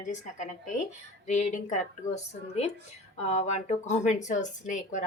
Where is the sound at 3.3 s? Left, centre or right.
Left.